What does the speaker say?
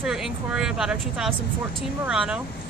For your inquiry about our 2014 Murano.